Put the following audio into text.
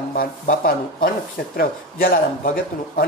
બાપાનું અન્ન ક્ષેત્ર, જલારામ ભગતનું અન્ન.